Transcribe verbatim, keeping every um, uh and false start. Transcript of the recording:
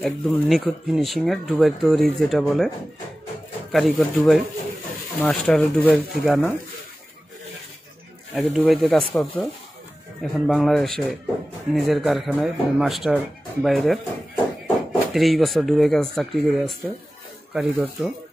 একদম নিখুঁত ফিনিশিংয়ের দুবাই তৈরি যেটা বলে, কারিগর দুবাই, মাস্টার দুবাই থেকে আনা। আগে দুবাইতে কাজ করতো, এখন বাংলাদেশে নিজের কারখানায়, মাস্টার বাইরের। তিরিশ বছর দুবাই কাজ চাকরি করে আসছে কারিগর তো।